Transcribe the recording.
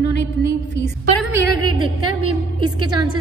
इन्होंने इतनी फीस, पर अभी मेरा ग्रेड देखते हैं, अभी इसके चांसेस।